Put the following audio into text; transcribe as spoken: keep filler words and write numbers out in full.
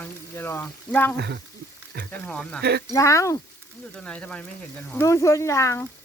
ยายรอง ยัง จันหอมน่ะ ยัง มันอยู่ตรงไหนทำไมไม่เห็นจันหอม ดูสวนยาง